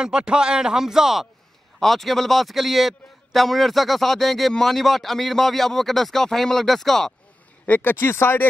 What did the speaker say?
पट्ठा एंड हमजा आज के बल्लेबाज के लिए। तैमूर मिर्जा का साथ देंगे मानीवाट, अमीर मावी, अबू बकर डस्का, फहीम मलक डस्का। एक अच्छी साइड।